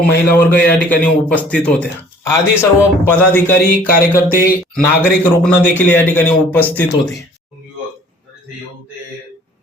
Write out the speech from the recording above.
महिला वर्ग या ठिकाणी उपस्थित होत्या. आदी सर्व पदाधिकारी, कार्यकर्ते, नागरिक, रुग्ण देखील या ठिकाणी उपस्थित होते. युवक तर इथे येऊन ते.